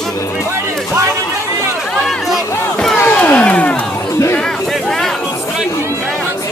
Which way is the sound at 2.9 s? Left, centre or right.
Left.